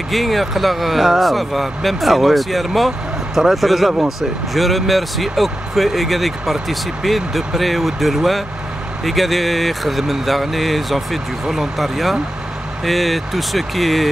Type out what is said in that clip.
Aql-aɣ ça va, même financièrement. Très, très avancé. Je remercie akk igad i participin de près ou de loin, igad ixedmen daɣen, ils ont fait du volontariat, et tous ceux qui